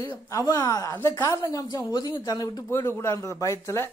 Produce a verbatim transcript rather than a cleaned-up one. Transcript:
அவன் அதை காரணம் காமிச்சான், ஒதுங்கி தன்னை விட்டு போயிடக்கூடாதுன்ற பயத்தில்.